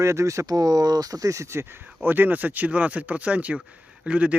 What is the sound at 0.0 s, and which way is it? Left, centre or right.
Speech, right.